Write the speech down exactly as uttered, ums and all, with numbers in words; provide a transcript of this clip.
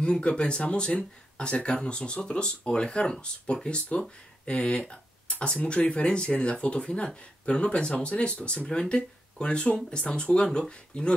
Nunca pensamos en acercarnos nosotros o alejarnos, porque esto eh, hace mucha diferencia en la foto final, pero no pensamos en esto, simplemente con el zoom estamos jugando y no.